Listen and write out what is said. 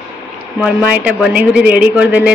ମୋର୍ ମା ଏଟା ବନେଇକରି ରେଡ଼ି କରିଦେଲେ।